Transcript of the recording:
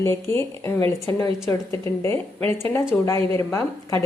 ഇതിലേക്ക് വെളിച്ചെണ്ണ ഒഴിച്ചു കൊടുത്തിട്ടുണ്ട്. വെളിച്ചെണ്ണ ചൂടായി വരുമ്പം കടുക്.